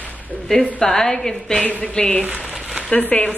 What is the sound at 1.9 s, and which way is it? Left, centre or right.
Speech, left.